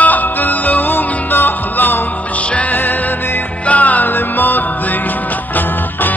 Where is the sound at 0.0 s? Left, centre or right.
Left.